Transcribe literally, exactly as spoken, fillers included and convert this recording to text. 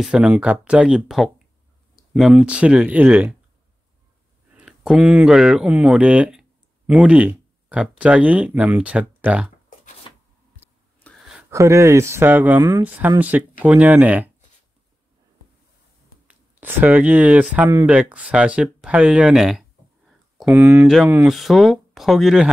서는 갑자기 폭, 넘칠 일. 궁궐 우물에 물이 갑자기 넘쳤다. 허례 이사금 삼십구 년에 서기 삼백사십팔 년에 궁정수 포기를.